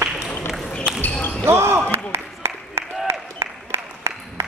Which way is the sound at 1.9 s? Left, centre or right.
Right.